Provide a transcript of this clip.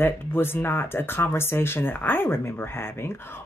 That was not a conversation that I remember having.